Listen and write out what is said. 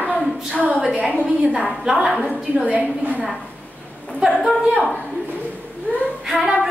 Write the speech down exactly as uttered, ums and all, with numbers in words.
Còn sợ về tiếng Anh của mình hiện tại, lo lắng về trình độ tiếng Anh của mình hiện tại vẫn còn nhiều. Hai năm.